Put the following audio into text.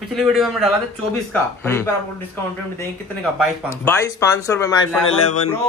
पिछली वीडियो में हमने डाला था 24 का, पर इस बार आपको डिस्काउंट में देंगे कितने का? 22,500। 22,500 रुपए में आईफोन 11।